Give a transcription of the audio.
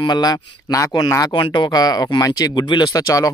వల్ల నాకు అంటూ ఒక మంచి గుడ్ will వస్తే చాలు.